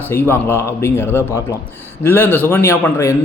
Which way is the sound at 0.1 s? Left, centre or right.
Centre.